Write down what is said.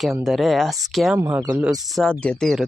ಅಂದರೆ ಸ್ಕ್ಯಾಮ್ ಆಗಲು ಸಾಧ್ಯತೆ ಇರುತ್ತೆ.